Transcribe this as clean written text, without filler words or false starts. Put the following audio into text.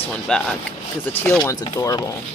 One back because the teal one's adorable.